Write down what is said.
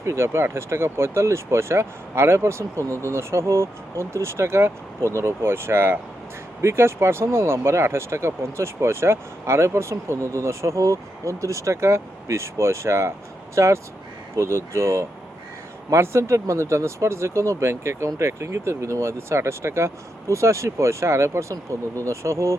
পিকআপে 28 টাকা 45 পয়সা, 2.5% প্রণোদনা সহ 29 টাকা 15 পয়সা। বিকাশ পার্সোনাল নাম্বারে 28 টাকা 50 পয়সা, 2.5% প্রণোদনা সহ 29 টাকা 20 পয়সা। চার্জ প্রযোজ্য। মার্চেন্ট্রেড মানি ট্রান্সফার যে কোনো ব্যাংক অ্যাকাউন্টে 1 রিঙ্গিতের বিনিময়ে দিচ্ছে 28 টাকা 85 পয়সা, 2.5% প্রণোদনা সহ।